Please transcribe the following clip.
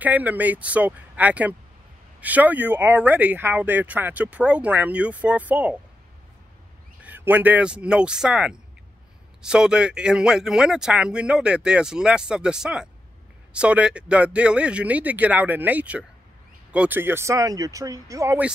Came to me so I can show you already how they're trying to program you for fall when there's no sun. So in wintertime, we know that there's less of the sun. So the deal is you need to get out in nature. Go to your sun, your tree. You always